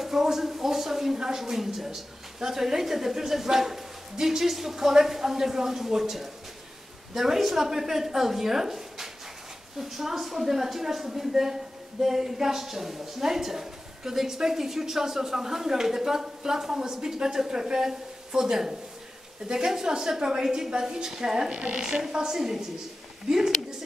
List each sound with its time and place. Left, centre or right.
0.0 s a sound: centre
1.1 s a woman's voice: right
1.4 s a woman's voice: centre
21.5 s speech: right
22.1 s a woman's voice: right